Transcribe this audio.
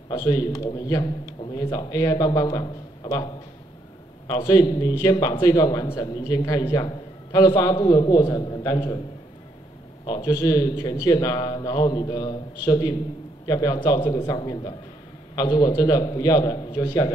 啊，所以我们一样，我们也找 AI 帮帮忙，好不好？好，所以你先把这一段完成，您先看一下它的发布的过程很单纯，哦，就是权限啊，然后你的设定要不要照这个上面的，啊，如果真的不要的，你就下载。